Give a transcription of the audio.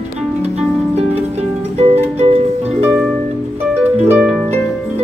(no speech)